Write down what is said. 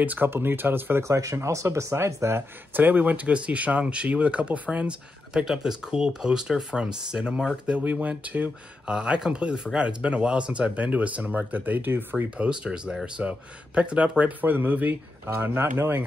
A couple new titles for the collection. Also, besides that, today we went to go see Shang-Chi with a couple friends. I picked up this cool poster from Cinemark that we went to. I completely forgot. It's been a while since I've been to a Cinemark that they do free posters there. So picked it up right before the movie, not knowing